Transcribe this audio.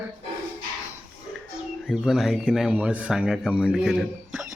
ही पण आहे की नाही मस्त सांगा कमेंट करून.